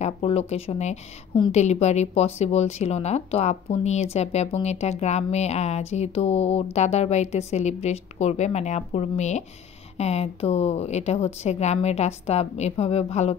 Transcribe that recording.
আপুর লোকেশনে home delivery possible ছিল না, তো আপু নিয়ে যাবে। এবং এটা গ্রামে, যেহেতু ওর দাদার বাড়িতে সেলিব্রেট করবে, মানে আপুর মেয়ে, তো এটা হচ্ছে গ্রামের রাস্তা, এভাবে ভালো।